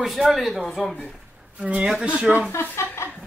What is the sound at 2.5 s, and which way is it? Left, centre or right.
Speech, left.